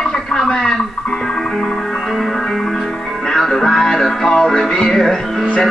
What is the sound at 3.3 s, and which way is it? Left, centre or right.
Music, centre.